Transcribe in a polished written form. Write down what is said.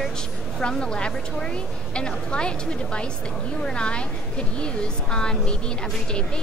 From the laboratory and apply it to a device that you and I could use on maybe an everyday basis.